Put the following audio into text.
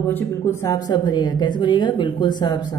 बच्चों बिल्कुल साफ साफ भरिएगा। कैसे भरिएगा? बिल्कुल साफ साफ।